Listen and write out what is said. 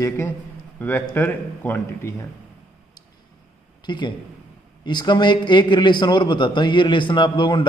एक vector quantity है। ठीक है, इसका मैं एक रिलेशन और बताता हूँ। ये रिलेशन आप लोगों ने।